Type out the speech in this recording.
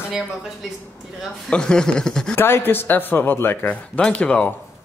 Meneer, mogen alsjeblieft hier eraf. Kijk eens even wat lekker. Dankjewel.